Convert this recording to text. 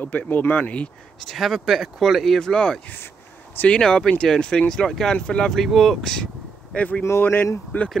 Bit more money is to have a better quality of life. So, you know, I've been doing things like going for lovely walks every morning, looking